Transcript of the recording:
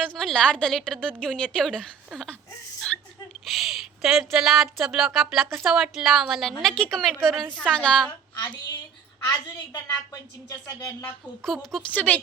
म्हणलं अर्धा लिटर दूध घेऊन ये तेवढं. तर चला, आजचा ब्लॉग आपला कसा वाटला आम्हाला नक्की कमेंट करून सांगा. आणि अजून एकदा नागपंचमीच्या सगळ्यांना खूप खूप खूप शुभेच्छा.